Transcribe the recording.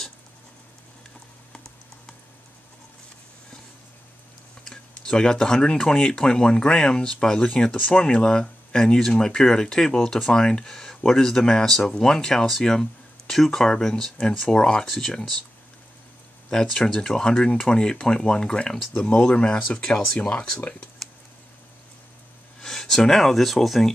So I got the 128.1 grams by looking at the formula and using my periodic table to find what is the mass of 1 calcium, 2 carbons, and 4 oxygens. That turns into 128.1 grams, the molar mass of calcium oxalate. So now this whole thing